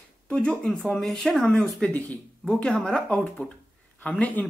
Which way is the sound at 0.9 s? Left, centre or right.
Centre.